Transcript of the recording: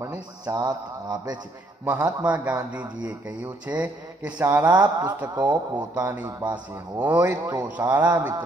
આપણને સાથ આપે છે. મહાત્મા ગાંધીજીએ કહ્યું છે કે સારા પુસ્તકો પોતાની પાસે હોય તો સારા મિત્ર.